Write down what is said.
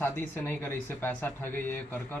शादी से नहीं करे, इससे पैसा ठगे ये कर कर।